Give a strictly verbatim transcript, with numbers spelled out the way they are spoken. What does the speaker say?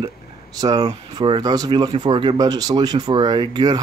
So for those of you looking for a good budget solution for a good